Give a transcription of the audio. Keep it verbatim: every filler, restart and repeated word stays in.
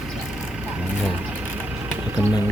อ๋อ พากันนั่ง